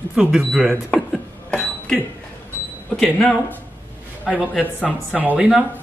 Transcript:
It will be bread. Okay, now I will add some semolina.